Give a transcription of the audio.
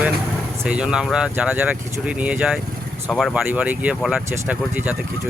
সেই জন্য আমরা যারা যারা খিচুড়ি নিয়ে যায় সবার বাড়ি বাড়ি গিয়ে বলার চেষ্টা করছি যাতে খিচুড়ি।